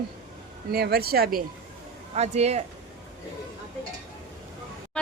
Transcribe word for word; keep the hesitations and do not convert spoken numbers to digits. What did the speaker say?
ને વર્ષાબેન આજે.